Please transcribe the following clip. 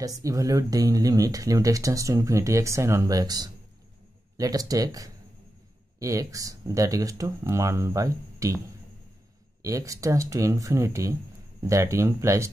Let us evaluate the limit x tends to infinity x sin 1 by x. Let us take x that equals to 1 by t. X tends to infinity, that implies